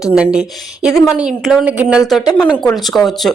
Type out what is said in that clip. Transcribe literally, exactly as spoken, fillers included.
అవుతుందండి. ఇది మన ఇంట్లో ఉన్న గిన్నెలతోటే మనం కొలుచుకోవచ్చు.